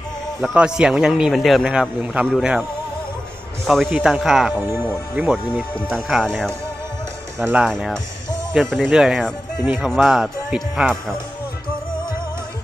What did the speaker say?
แล้วก็เสียงมันยังมีเหมือนเดิมนะครับเดี๋ยวผมทำดูนะครับ เข้าไปที่ตั้งค่าของรีโมทรีโมทจะมีปุ่มตั้งค่านะครับ ด้านล่างนะครับเลื่อนไปเรื่อยๆนะครับ จะมีคำว่าปิดภาพครับ